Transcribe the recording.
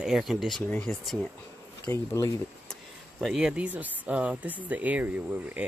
Air conditioner in his tent. Can you believe it? But yeah, these are this is the area where we're at.